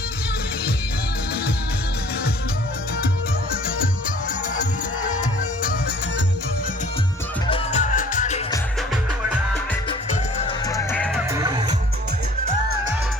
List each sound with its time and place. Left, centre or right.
7.5 s music: left
10.7 s music: centre
11.3 s music: centre